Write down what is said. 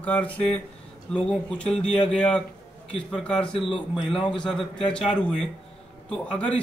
प्रकार से लोगों को कुचल दिया गया, किस प्रकार से महिलाओं के साथ अत्याचार हुए, तो अगर।